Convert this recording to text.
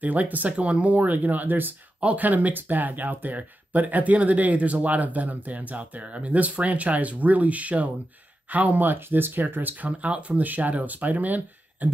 They like the second one more. You know, there's all kind of mixed bag out there. But at the end of the day, there's a lot of Venom fans out there. I mean, this franchise really shown how much this character has come out from the shadow of Spider-Man and